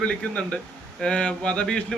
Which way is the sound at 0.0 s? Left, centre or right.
Centre.